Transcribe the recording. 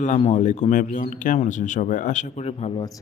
আসসালামু আলাইকুম এভরিওয়ান, কেমন আছেন সবাই? আশা করি ভালো আছেন।